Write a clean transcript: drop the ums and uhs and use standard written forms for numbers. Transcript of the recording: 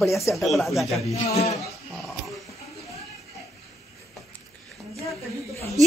बढ़िया सेटअप राजा का।